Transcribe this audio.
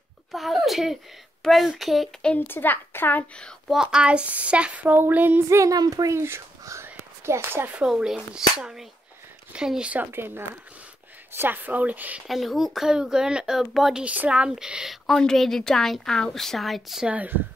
About to Brogue Kick into that can. What as Seth Rollins in, I'm pretty sure. Yes, Seth Rollins, sorry. Can you stop doing that? Seth Rollins. Then Hulk Hogan body slammed Andre the Giant outside, so.